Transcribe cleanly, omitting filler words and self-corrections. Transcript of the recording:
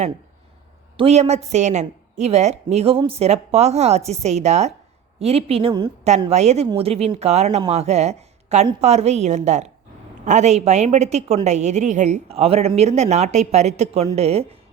துயமத்சேனன். இவர் மிகவும் சிறப்பாக ஆட்சி செய்தார். இருப்பினும் தன் வயது முதிர்வின் காரணமாக கண் பார்வை இழந்தார். அதை பயன்படுத்தி கொண்ட எதிரிகள் அவரிடமிருந்த நாட்டை பறித்து கொண்டு.